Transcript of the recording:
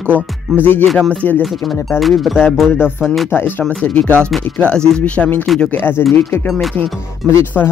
को। मज़ीद ये ड्रामा सीरियल जैसे कि मैंने पहले भी बताया बहुत ज़्यादा फ़नी था। इस ड्रामा सीरियल की कास्ट में इकरा अजीज़ भी शामिल थी जो कि as a lead character में थी। मज़ीद।